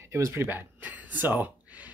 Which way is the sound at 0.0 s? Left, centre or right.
Right.